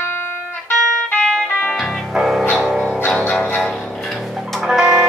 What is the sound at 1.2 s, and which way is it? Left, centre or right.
Music, centre.